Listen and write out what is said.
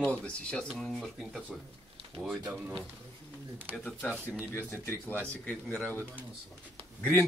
Молодости. Сейчас он немножко не такой. Ой, давно. Это царствие небесное, три классика мировых. Грин.